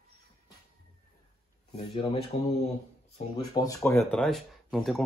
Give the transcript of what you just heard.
Né, geralmente, como são duas portas que correm atrás, não tem como.